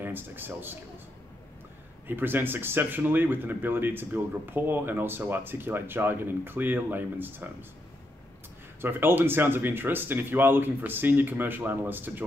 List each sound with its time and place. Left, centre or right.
0.0 s a man's voice: right
2.0 s speech: right
8.8 s speech: right